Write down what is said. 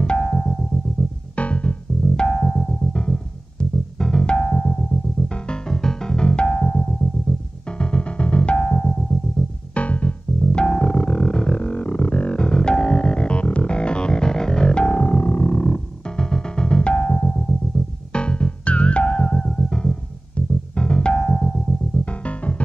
(no speech)